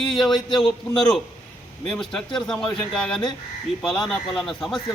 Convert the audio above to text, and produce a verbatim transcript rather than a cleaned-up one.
ఏవైతే ఒప్పుకున్నారో, మేము స్ట్రక్చర్ సమావేశం కాగానే ఈ పలానా పలానా సమస్యలు.